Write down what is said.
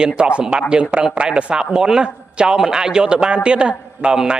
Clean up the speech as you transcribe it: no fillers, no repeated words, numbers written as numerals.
មានទ្រព្យសម្បត្តិយើងប្រឹងប្រែងដោយសារបុណ្យណា ចោលមិនអាចយកទៅបានទៀតណា ដល់អំណាច។